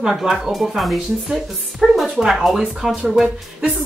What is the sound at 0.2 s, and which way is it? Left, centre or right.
Speech, centre.